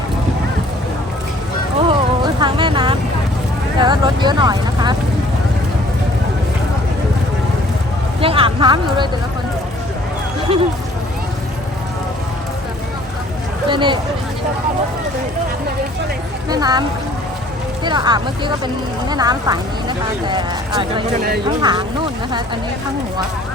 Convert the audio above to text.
โอ้โห ทางแม่น้ำแต่ว่ารถเยอะหน่อยนะคะ ยังอาบน้ำอยู่เลยแต่ละคน เนี่ยแม่น้ำที่เราอาบเมื่อกี้ก็เป็นแม่น้ำสายนี้นะคะ แต่อาจจะอยู่ข้างหางนู่นนะคะ อันนี้ข้างหัว